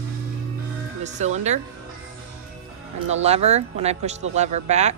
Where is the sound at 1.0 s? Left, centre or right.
Right.